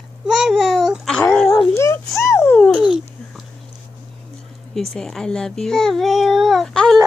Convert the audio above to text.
Love you. I love you too. You say, I love you. Love you. I